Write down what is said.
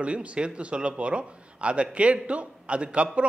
சேர்த்து சொல்ல போகிறோம். அதை கேட்டும் அதுக்கப்புறம்.